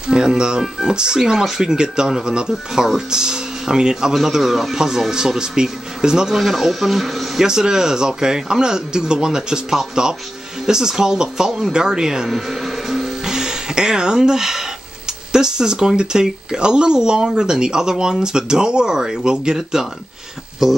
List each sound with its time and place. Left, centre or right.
0.1 s speech: centre
7.4 s speech: centre